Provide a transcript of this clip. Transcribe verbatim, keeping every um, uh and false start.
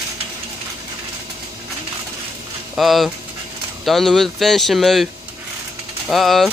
Uh-oh. Thunder with the finishing move. Uh-oh.